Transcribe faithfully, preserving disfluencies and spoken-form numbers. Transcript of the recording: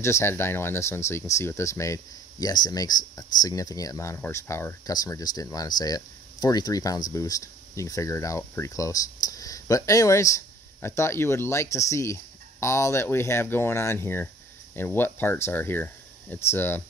I just had a dyno on this one so you can see what this made. Yes, it makes a significant amount of horsepower. Customer just didn't want to say it. forty-three pounds of boost. You can figure it out pretty close. But anyways, I thought you would like to see all that we have going on here and what parts are here. It's uh,